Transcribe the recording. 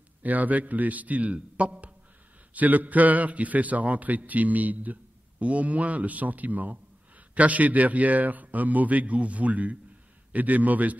Et avec les styles pop, c'est le cœur qui fait sa rentrée timide, ou au moins le sentiment, caché derrière un mauvais goût voulu et des mauvaises.